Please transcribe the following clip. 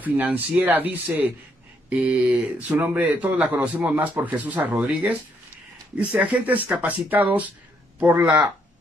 Financiera, dice su nombre, todos la conocemos más por Jesús Rodríguez. Dice, agentes capacitados por la